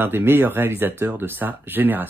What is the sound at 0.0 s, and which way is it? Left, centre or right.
Speech, right.